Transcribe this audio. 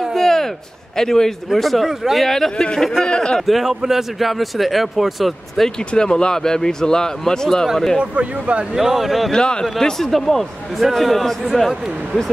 Them. Anyways, we're so confused, right? Yeah, I know. They're helping us and driving us to the airport, so thank you to them a lot, man. It means a lot. Much love. More for you, but you know, No, no, this is the most. This is the best. This is